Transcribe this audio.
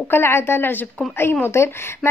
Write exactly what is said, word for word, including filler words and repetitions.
وكالعادة لعجبكم اي موديل.